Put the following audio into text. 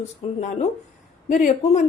చూసుకుంటున్నాను. మీరు ఎక్కువ మంది